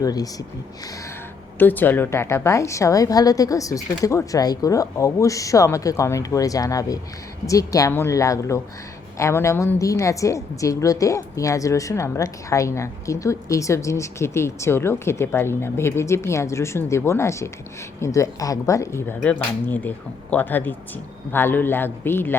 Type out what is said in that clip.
Recipe. তো চলো tata bye, সবাই ভালো থেকো, সুস্থ থেকো, ট্রাই করো, অবশ্য আমাকে কমেন্ট করে জানাবে যে কেমন লাগলো। এমন এমন দিন আছে যেগুলোতে পেঁয়াজ রসুন আমরা খাই না, কিন্তু এইসব জিনিস খেতে ইচ্ছে হলেও খেতে পারি না, ভেবে যে পেঁয়াজ রসুন দেবো না সেটা, কিন্তু একবার এইভাবে বানিয়ে দেখো, কথা দিচ্ছি ভালো লাগবেই।